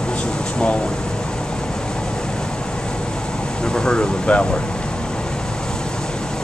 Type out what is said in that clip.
This is a small one. Never heard of the Valor.